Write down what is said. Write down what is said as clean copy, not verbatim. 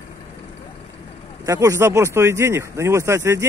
Такой же забор стоит денег, на него тратили деньги.